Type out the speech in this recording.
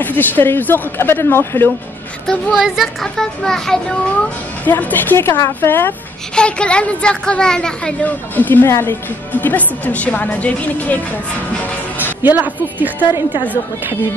تشتري وذوقك ابدا ما هو حلو. طب هو ذوق عفاف ما حلو؟ ليه عم تحكي هيك على عفاف؟ هيك لأنه ذوقه ما أنا حلو. انت ما عليكي، انت بس بتمشي معنا، جايبينك هيك بس. يلا عفوفتي اختاري انت على ذوقك حبيبي.